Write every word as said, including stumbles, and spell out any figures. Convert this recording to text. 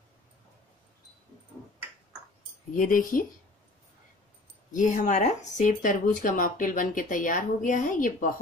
ये देखिए, ये हमारा सेब तरबूज का मॉकटेल बन के तैयार हो गया है। ये बहुत।